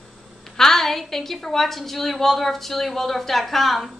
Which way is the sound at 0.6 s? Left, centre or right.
Centre.